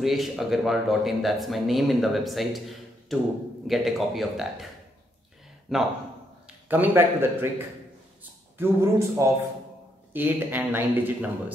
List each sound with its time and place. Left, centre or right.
0.0 s speech: centre
5.7 s speech: centre